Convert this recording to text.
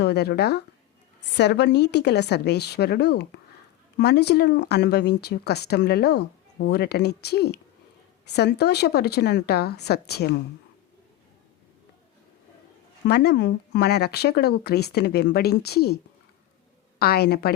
సోదరుడా, సర్వనీతిగల సర్వేశ్వరుడు మనుషులను అనుభవించు కష్టములలో ఊరటనిచ్చి సంతోషపరుచుననుట సత్యము. మనము మన రక్షకుడగు క్రీస్తుని వెంబడించి ఆయన పడి.